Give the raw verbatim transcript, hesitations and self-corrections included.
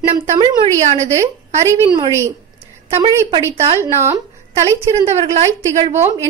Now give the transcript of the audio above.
நம் தமிழ் மொழியானது அறிவின் மொழி. தமிழை படித்தால் நாம் தலைச்சிறந்தவர்களாய் திகழ்வோம்.